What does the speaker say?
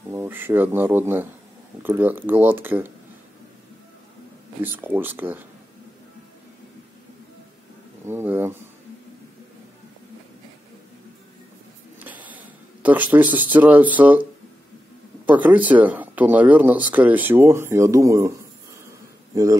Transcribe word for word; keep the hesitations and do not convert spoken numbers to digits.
Ну, вообще однородная, гладкая и скользкая. Ну да. Так что, если стираются покрытия, то, наверное, скорее всего, я думаю, я даже